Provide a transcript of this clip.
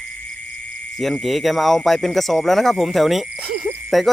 เซียนเก๋แกมาเอาไปเป็นกระสอบแล้วนะครับผมแถวนี้ แต่ก็